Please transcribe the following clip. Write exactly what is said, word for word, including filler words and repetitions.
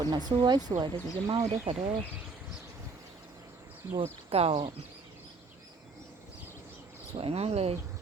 สต์นะสวยสวยเดี๋ยวจะเมาเด้อค่ะเด้อ โบสถ์เก่า สวยมากเลย